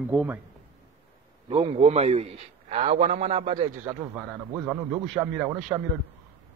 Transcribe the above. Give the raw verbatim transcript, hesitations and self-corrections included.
Ngoma iyi ndo ngoma iyo iyi. Haa, kwana mwana abata ichi zvatovharana because vano ndokushamira, vanoshamira.